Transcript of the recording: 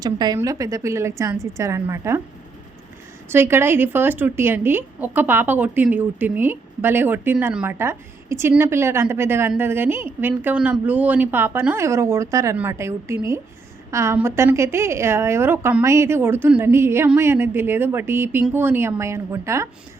కొంచెం టైంలో పెద్ద పిల్లలకి ఛాన్స్ ఇచ్చారనమాట. సో ఇక్కడ ఇది ఫస్ట్ ఉట్టి అండి. ఒక్క పాప కొట్టింది ఉట్టిని, భలే కొట్టింది అనమాట. ఈ చిన్న పిల్లలకి అంత పెద్దగా అందదు, కానీ వెనుక ఉన్న బ్లూ అని పాపను ఎవరో కొడతారనమాట ఈ ఉట్టిని. మొత్తానికైతే ఎవరో ఒక అమ్మాయి అయితే కొడుతుందండి, ఏ అమ్మాయి అనేది తెలియదు, బట్ ఈ పింకు అని అమ్మాయి అనుకుంటా.